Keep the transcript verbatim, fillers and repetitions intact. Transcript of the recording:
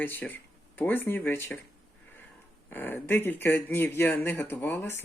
Вечір, поздній вечір. Е, Декілька днів я не готувала.